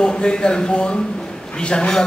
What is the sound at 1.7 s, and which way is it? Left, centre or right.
Speech, left.